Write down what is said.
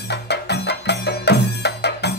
(no speech)